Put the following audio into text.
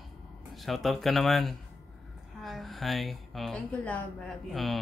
Shoutout ka naman. Hi. Hi. Oh. Thank you, love. I love you. Oh.